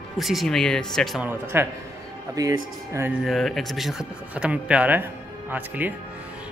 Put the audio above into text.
उसी सीन में ये सेट इस्तेमाल हुआ था। खैर, अभी ये एग्जीबिशन ख़त्म पे आ रहा है आज के लिए।